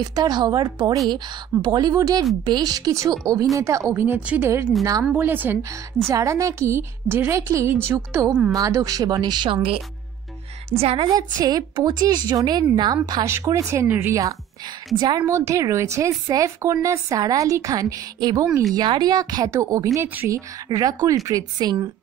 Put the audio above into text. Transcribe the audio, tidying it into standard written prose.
গ্রেফতার হওয়ার পরে বলিউডের বেশ কিছু অভিনেতা অভিনেত্রীদের নাম বলেছেন যারা নাকি ডিরেক্টলি যুক্ত মাদক সেবনের সঙ্গে। জানা যাচ্ছে 25 জনের নাম ফাঁস করেছেন রিয়া, যার মধ্যে রয়েছে সাইফ কন্যা সারা আলী খান এবং ইয়ারিয়া খ্যাত অভিনেত্রী রকুলপ্রীত সিং।